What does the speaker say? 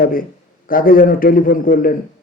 হবে। কাকে যেন টেলিফোন করলেন।